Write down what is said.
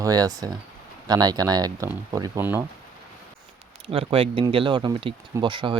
হয়ে আছে, কানায় কানায় একদম পরিপূর্ণ। আর কয়েকদিন গেলে অটোমেটিক বর্ষা হয়ে।